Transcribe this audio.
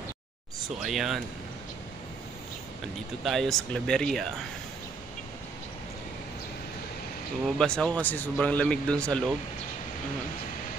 So ayan. Nandito tayo sa Claveria. Lumabas ako kasi sobrang lamig dun sa loob.